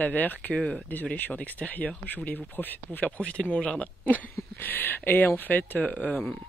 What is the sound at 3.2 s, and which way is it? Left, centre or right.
Speech, left.